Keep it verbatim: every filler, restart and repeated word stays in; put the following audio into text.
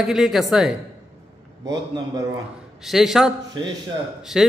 के लिए कैसा है? बहुत नंबर वन। সেই স্বাদ, সেই স্বাদ। সেই।